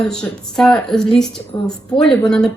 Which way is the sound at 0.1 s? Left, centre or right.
Centre.